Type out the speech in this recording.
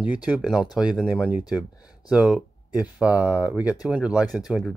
YouTube, and I'll tell you the name on YouTube. So if we get 200 likes and 200